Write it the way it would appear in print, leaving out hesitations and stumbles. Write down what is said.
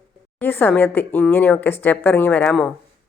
ഈ സമയത്ത് ഇങ്ങനെയൊക്കെ സ്റ്റെപ്പ് ഇറങ്ങി വരാമോ?